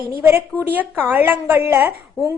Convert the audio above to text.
இனி வரக்கூடிய காலங்கள்ல.